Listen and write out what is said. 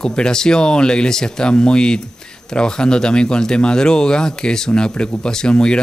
Cooperación, la iglesia está muy trabajando también con el tema droga, que es una preocupación muy grande.